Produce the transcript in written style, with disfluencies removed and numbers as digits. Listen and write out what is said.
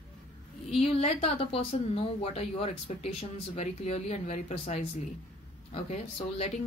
You let the other person know what are your expectations very clearly and very precisely. Okay, so letting